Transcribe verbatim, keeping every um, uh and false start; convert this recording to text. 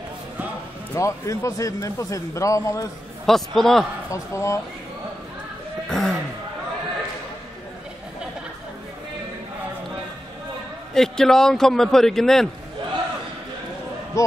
Bra. Inn på siden, inn på siden. Bra, Mallis. Pass på nå. Pass på nå. Ikke la han komme på ryggen din. Gå.